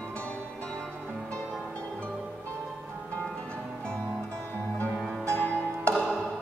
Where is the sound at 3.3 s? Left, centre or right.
Centre.